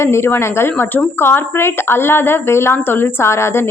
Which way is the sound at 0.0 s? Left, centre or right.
Left.